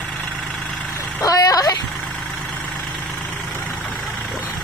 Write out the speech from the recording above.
เฮ้ยเฮ้ย